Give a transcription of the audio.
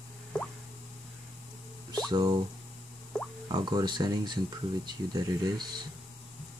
So I'll go to settings and prove it to you that it is.